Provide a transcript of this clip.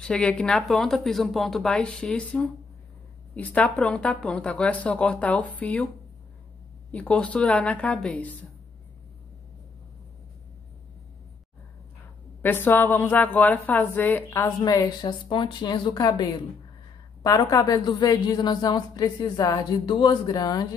Cheguei aqui na ponta, fiz um ponto baixíssimo. Está pronta a ponta. Agora é só cortar o fio e costurar na cabeça. Pessoal, vamos agora fazer as mechas, as pontinhas do cabelo. Para o cabelo do Vegeta, nós vamos precisar de duas grandes.